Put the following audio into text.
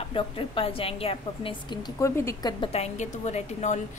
आप डॉक्टर के पास जाएंगे, आप अपने स्किन की कोई भी दिक्कत बताएंगे तो वो रेटिनॉल